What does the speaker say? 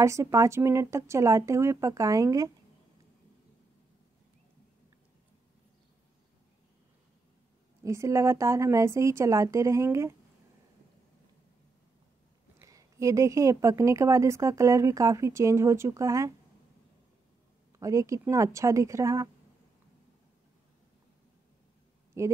4 से 5 मिनट तक चलाते हुए पकाएंगे। इसे लगातार हम ऐसे ही चलाते रहेंगे। ये देखिए, ये पकने के बाद इसका कलर भी काफ़ी चेंज हो चुका है और ये कितना अच्छा दिख रहा। ये।